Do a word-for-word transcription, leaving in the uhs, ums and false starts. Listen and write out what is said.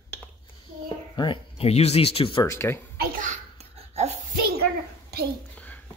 Here. All right, here, use these two first, okay? I got a finger paint.